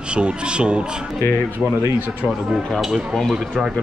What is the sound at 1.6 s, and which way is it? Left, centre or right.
Speech, centre.